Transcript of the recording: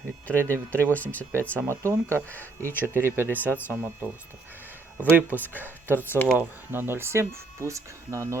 Від 3,85 сама тонка і 4,50 сама товста. Випуск торцевав на 0,7, впуск на 0.